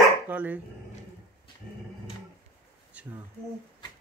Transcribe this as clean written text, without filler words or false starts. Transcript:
کالے۔ اچھا۔